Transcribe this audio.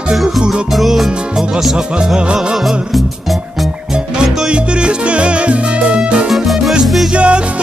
Te juro pronto vas a pagar. No estoy triste, no es mi llanto.